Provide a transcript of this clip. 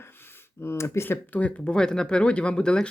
Після того, як побуваєте на природі, вам буде легше.